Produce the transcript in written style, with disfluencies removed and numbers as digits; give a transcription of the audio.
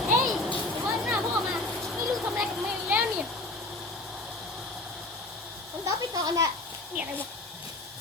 เฮ้ยผมว่าหน้าพ่อมา นี่ลูกทำอะไรกับแมวอีกแล้วเนี่ย ผมต้องไปก่อนนะ เนี่ยอะไรวะ